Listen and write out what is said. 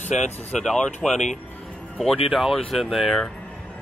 Cents. It's $1.20, $40 in there.